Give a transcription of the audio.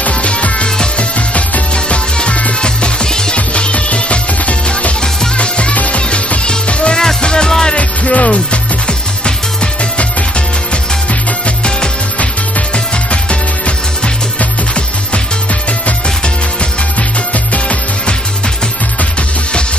Going out to the lighting crew.